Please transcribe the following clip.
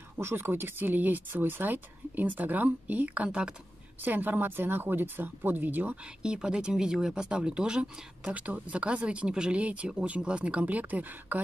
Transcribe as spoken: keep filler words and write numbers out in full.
У Шуйского текстиля есть свой сайт, Инстаграм и Контакт. Вся информация находится под видео, и под этим видео я поставлю тоже, так что заказывайте, не пожалеете, очень классные комплекты.